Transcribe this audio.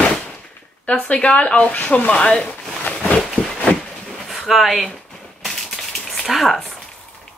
das Regal auch schon mal frei. Was ist das?